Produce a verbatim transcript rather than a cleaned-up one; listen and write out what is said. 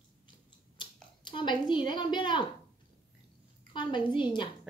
Con bánh gì đấy con biết không? Con bánh gì nhỉ?